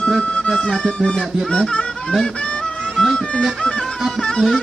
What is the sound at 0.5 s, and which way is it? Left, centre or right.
Speech, centre.